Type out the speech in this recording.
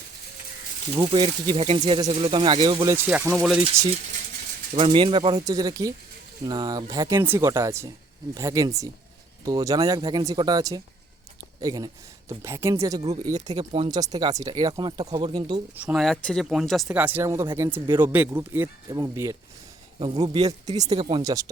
Group এর কী কী vacancy আছে সেগুলো তো আমি আগেও বলেছি, এখনও বলে দিচ্ছি। এবার মেন ব্যাপার হচ্ছে যেটা কি না, ভ্যাকেন্সি কটা আছে, ভ্যাকেন্সি তো জানা যাক ভ্যাকেন্সি কটা আছে এখানে। তো ভ্যাকেন্সি আছে গ্রুপ এর থেকে 50 থেকে 80টা, এরকম একটা খবর কিন্তু শোনা যাচ্ছে যে 50 থেকে 80টার মতো ভ্যাকেন্সি বেরোবে গ্রুপ এ এবং বি এর, এবং গ্রুপ বি এর 30 থেকে 50টা।